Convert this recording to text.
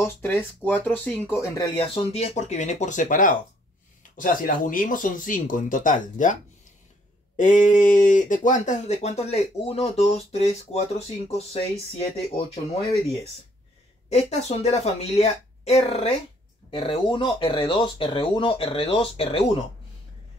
2, 3, 4, 5. En realidad son 10 porque viene por separado. O sea, si las unimos son 5 en total, ¿ya? ¿De cuántas? ¿De cuántos LED? 1, 2, 3, 4, 5, 6, 7, 8, 9, 10. Estas son de la familia R, R1, R2, R1, R2, R1.